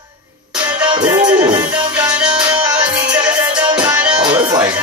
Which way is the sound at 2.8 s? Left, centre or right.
Centre.